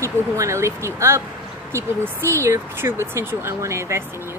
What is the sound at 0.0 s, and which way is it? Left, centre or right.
A woman's voice, right.